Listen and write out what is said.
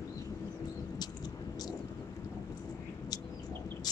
(no speech)